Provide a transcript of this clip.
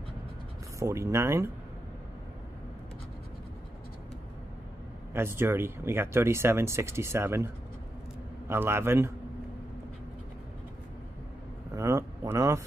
49. That's dirty. We got 37, 67, 11. One off.